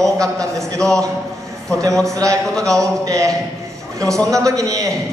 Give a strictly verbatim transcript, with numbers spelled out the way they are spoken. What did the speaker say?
多かったんですけど、とても辛いことが多くて、でもそんな時に。